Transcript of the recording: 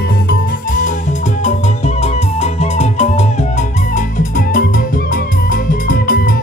(no speech)